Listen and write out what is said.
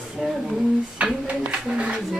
Сідається.